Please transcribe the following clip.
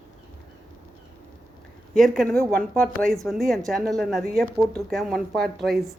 ஏற்கனவே one pot rice வந்து என் சேனலில் நிறைய போட்டிருக்கேன். One pot rice.